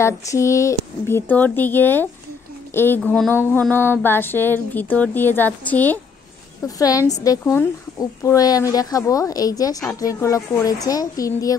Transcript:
যাচ্ছি ভিতর দিকে, এই ঘন ঘন বাঁশের ভিতর দিয়ে যাচ্ছি। তো ফ্রেন্ডস দেখুন, উপরে আমি দেখাবো, এই যে শাটারিংগুলো করেছে, টিন দিয়ে।